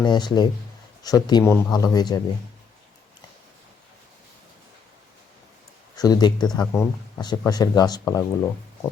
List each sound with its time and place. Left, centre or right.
0.0 s speech: centre
6.0 s speech: centre